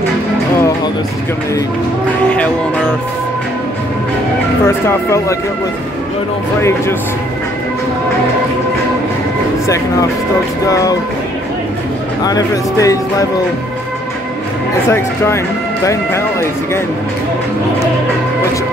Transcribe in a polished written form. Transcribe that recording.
Oh, this is going to be hell on earth. First half felt like it was going on for ages. Second half still to go. And if it stays level, it's extra time, then penalties again. Which